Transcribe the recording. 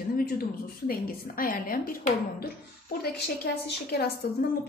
Vücudumuzun su dengesini ayarlayan bir hormondur. Buradaki şekersiz şeker hastalığına mutlaka